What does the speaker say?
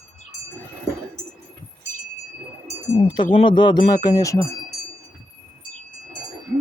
Ну, так воно, да, дме, звісно.